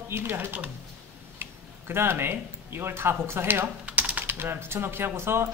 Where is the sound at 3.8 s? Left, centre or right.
Right.